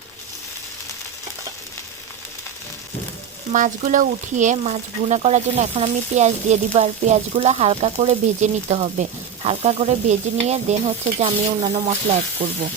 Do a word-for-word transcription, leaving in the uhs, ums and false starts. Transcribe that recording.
মাছগুলো উঠিয়ে মাছ ভুনা করার জন্য এখন আমি পেঁয়াজ দিয়ে দিব। আর পেঁয়াজগুলো হালকা করে ভেজে নিতে হবে। হালকা করে ভেজে নিয়ে দেন হচ্ছে যে আমি অন্যান্য মশলা অ্যাড করব।